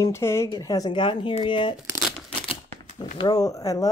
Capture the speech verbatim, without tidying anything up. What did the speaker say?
Tag. It hasn't gotten here yet. It roll. I love.